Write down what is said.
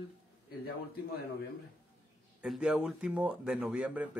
El día último de noviembre. El día último de noviembre.